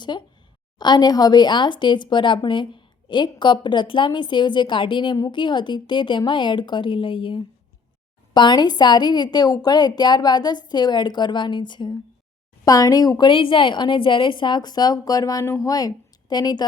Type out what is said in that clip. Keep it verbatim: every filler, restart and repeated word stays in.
છે. અને હવે આ સ્ટેજ પર આપણે એક કપ રતલામી સેવ જે કાઢીને મૂકી હતી તે તેમાં એડ કરી લઈએ. પાણી સારી રીતે ઉકળે ત્યારબાદ જ સેવ એડ કરવાની છે. પાણી ઉકળી જાય અને જ્યારે શાક સર્વ કરવાનું હોય તેની.